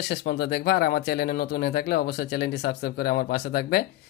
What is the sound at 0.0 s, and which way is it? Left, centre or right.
Speech, left.